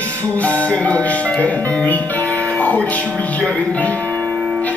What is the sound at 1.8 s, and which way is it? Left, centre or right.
Music, left.